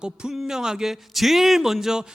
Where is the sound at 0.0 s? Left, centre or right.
Right.